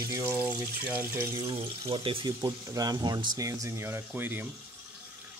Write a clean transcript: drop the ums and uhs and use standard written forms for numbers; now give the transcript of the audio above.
Video which I'll tell you what if you put ramshorn snails in your aquarium.